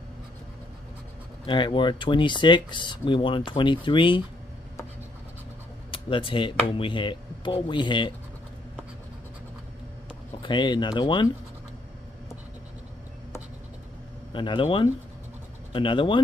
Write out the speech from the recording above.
All right, we're at 26. We want a 23. Let's hit. Boom, we hit. Boom, we hit. Okay, another one. Another one. Another one.